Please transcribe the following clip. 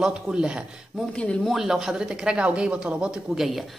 كلها. ممكن المول لو حضرتك راجعه وجايبه طلباتك وجاية.